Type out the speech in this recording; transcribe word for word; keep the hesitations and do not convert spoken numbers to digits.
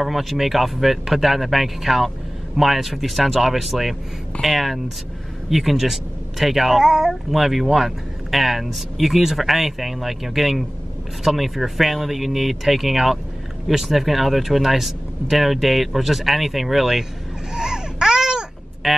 Much you make off of it, put that in the bank account, minus fifty cents obviously, and you can just take out whatever you want. And you can use it for anything, like, you know, getting something for your family that you need, taking out your significant other to a nice dinner date, or just anything really.